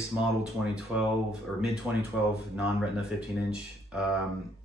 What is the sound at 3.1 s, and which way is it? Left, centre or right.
Speech, centre.